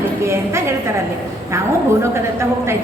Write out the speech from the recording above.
ಅಂತ ಹೇಳ್ತಾರೆ ಅಲ್ಲಿ. ನಾವು ಭೂಲೋಕದತ್ತ ಹೋಗ್ತಾ ಇದ್ದೀವಿ.